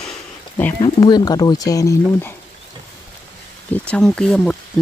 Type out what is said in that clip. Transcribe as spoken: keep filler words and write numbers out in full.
Đẹp lắm, nguyên cả đồi chè này luôn này. Phía trong kia một.